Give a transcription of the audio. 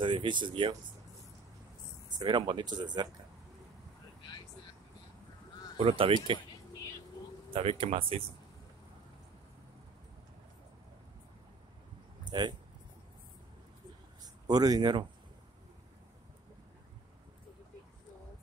Edificios viejos. Se miran bonitos de cerca. Puro tabique. Tabique macizo. ¿Eh? Puro dinero.